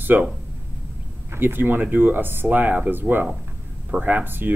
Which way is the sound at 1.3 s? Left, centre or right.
Right.